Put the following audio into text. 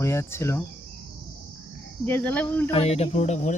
ভরে যাচ্ছিল। যে জ্বালায় উল্টো আর এটা পুরোটা ভরে।